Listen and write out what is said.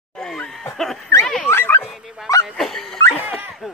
Hey.